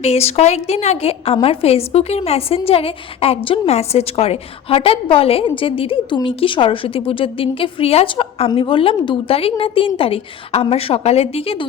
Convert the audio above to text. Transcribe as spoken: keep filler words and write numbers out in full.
বেশ কয়েকদিন আগে আমার ফেসবুকের মেসেঞ্জারে একজন মেসেজ করে, হঠাৎ বলে যে দিদি তুমি কি সরস্বতী পুজোর দিনকে ফ্রি আছো? আমি বললাম দু তারিখ না তিন তারিখ, আমার সকালের দিকে দু।